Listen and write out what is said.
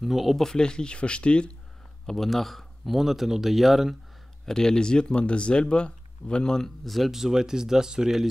nur oberflächlich versteht, aber nach Monaten oder Jahren realisiert man das selber, wenn man selbst soweit ist, das zu realisieren.